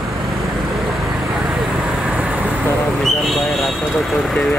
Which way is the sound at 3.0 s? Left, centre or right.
Centre.